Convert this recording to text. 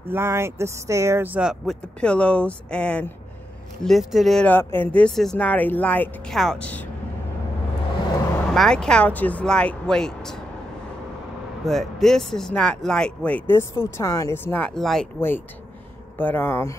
Lined the stairs up with the pillows and lifted it up. And this is not a light couch. My couch is lightweight, but this is not lightweight. This futon is not lightweight. But